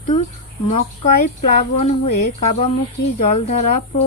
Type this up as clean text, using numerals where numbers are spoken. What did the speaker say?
মক্কায় প্লাবন হয়ে কাবামুখী জলধারা।